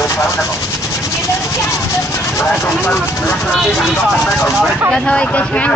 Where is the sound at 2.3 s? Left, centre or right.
Left.